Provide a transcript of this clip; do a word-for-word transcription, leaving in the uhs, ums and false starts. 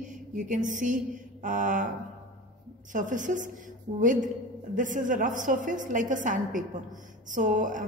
You can see uh, surfaces with, this is a rough surface like a sandpaper. So uh,